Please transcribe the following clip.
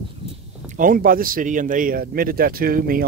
Owned by the city, and they admitted that to me.